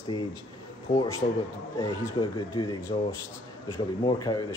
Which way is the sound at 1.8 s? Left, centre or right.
Centre.